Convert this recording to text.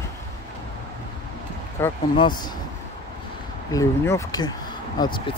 Как у нас ливневки от